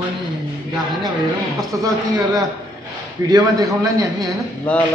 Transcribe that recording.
अनि गएको छैन, अब हेरौँ कस्तो छ त्यहीँ गएर भिडियोमा देखाउँला नि हामी होइन। ल।